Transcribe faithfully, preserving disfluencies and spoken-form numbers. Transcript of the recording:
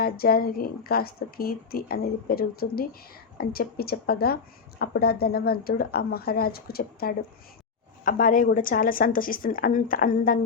రాజ్యానికి కాస్త కీర్తి అనేది పెరుగుతుంది అని చెప్పి చెప్పగా అప్పుడు ఆ ధనవంతుడు ఆ మహారాజుకు చెప్తాడు. ఆ భార్య కూడా చాలా సంతోషిస్తుంది. అంత అందంగా.